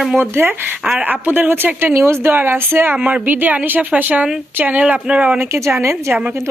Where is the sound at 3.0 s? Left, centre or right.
Right.